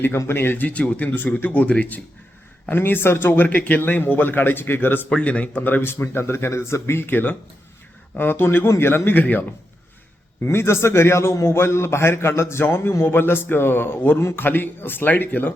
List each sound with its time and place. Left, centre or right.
0.3 s speech: left
2.6 s speech: left
3.4 s speech: left
5.0 s speech: centre; by 8.7 s left
9.0 s speech: left
10.4 s a man's voice: left